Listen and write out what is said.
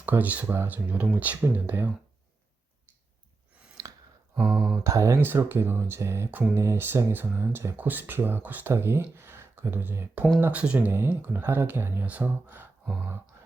주가 지수가 좀 요동을 치고 있는데요. 다행스럽게도 이제 국내 시장에서는 이제 코스피와 코스닥이 그래도 이제 폭락 수준의 그런 하락이 아니어서